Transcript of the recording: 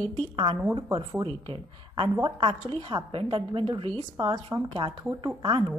The anode perforated. And what actually happened that when the rays passed from cathode to anode,